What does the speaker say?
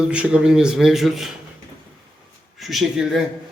Duşakabinimiz mevcut. Şu şekilde.